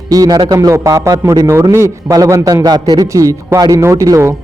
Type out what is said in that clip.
ఈ నరకంలో పాపాత్ముడి నోరుని బలవంతంగా తెరిచి వాడి నోటిలో